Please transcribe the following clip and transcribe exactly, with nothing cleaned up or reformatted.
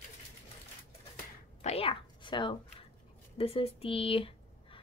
But yeah, so this is the